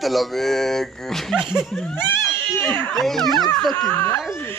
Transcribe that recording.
La verga. Hey, you look fucking nasty.